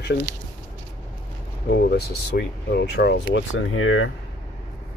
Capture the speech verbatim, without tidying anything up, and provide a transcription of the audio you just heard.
Oh, this is sweet. Little Charles Woodson here.